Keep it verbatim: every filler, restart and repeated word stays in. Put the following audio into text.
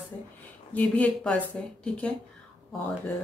है, ये भी एक पर्स है, ठीक है। और।